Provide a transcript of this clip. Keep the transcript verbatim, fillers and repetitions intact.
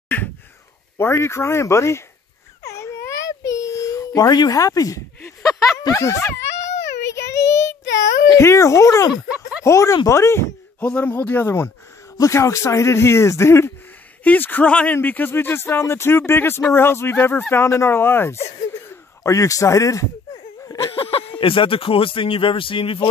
Why are you crying, buddy? I'm happy. Why are you happy? Because... How are we gonna eat those? Here, hold him. Hold him, buddy. Hold, let him hold the other one. Look how excited he is, dude. He's crying because we just found the two biggest morels we've ever found in our lives. Are you excited? Is that the coolest thing you've ever seen before?